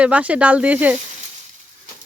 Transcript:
বাঁশের ডাল দিয়েছে।